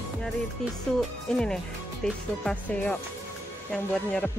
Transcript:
Nyari tisu ini nih, tisu Paseo yang buat nyerap.